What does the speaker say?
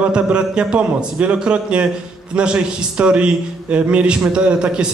Ta bratnia pomoc. Wielokrotnie w naszej historii mieliśmy takie